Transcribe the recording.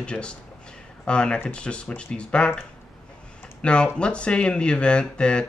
Gist. And I could just switch these back. Now, let's say in the event that